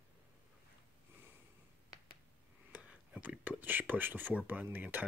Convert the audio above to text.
If we push the forward button, the entire